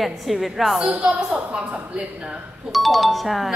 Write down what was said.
ยนชีวิตเรา ซึ่งก็ประสบความสำเร็จนะ ทุกคน ใช่